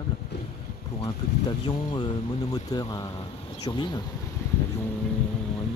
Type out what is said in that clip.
Pour un petit avion monomoteur à turbine, un avion.